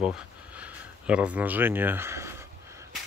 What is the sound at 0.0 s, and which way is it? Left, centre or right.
Speech, centre.